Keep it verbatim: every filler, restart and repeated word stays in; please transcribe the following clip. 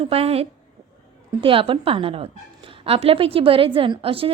उपाय आहेत ते आपण पाहणार आहोत. आपल्यापैकी बरेच जण असे.